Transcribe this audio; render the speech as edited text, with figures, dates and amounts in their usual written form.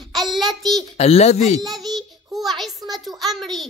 الذي هو عصمة أمري.